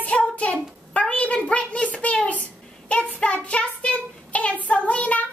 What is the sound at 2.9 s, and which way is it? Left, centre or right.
Child singing, left.